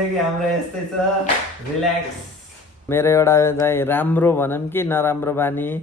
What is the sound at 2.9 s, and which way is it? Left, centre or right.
Speech, centre.